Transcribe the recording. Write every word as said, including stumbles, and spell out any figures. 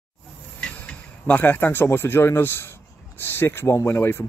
Macca, thanks so much for joining us. six one win away from